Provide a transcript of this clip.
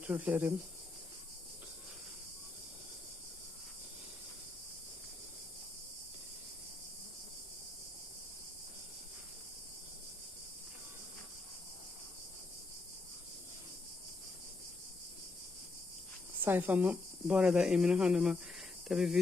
Türlerim. Sayfamı bu arada Emine Hanım'ı tabii.